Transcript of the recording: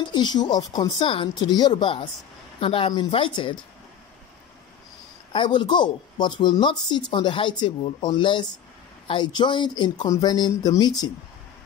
Issue of concern to the Yorubas and I am invited, I will go, but will not sit on the high table unless I joined in convening the meeting.